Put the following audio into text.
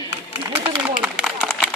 Guten Morgen.